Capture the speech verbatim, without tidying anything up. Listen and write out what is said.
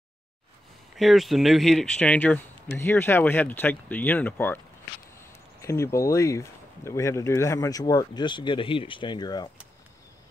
Here's the new heat exchanger, and here's how we had to take the unit apart. Can you believe that we had to do that much work just to get a heat exchanger out?